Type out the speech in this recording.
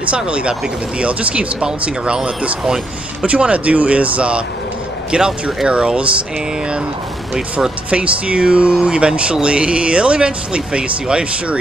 It's not really that big of a deal. It just keeps bouncing around at this point. What you want to do is get out your arrows and wait for it to face you eventually. It'll eventually face you, I assure